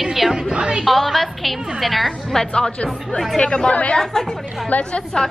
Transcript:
Thank you. All of us came to dinner. Let's all just take a moment. Let's just talk.